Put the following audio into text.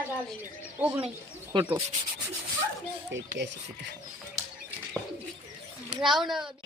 19. ખોટો. 81 કીધું. રાઉન્ડ.